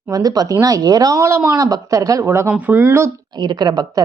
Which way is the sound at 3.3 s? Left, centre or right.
Right.